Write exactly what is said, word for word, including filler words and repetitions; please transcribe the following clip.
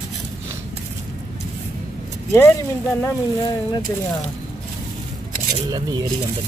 ஏரி மீன் தான். என்ன மீன் என்ன தெரியும்? கடல்லேருந்து ஏரி வந்த.